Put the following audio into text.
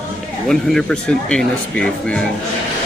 100% Angus beef, man.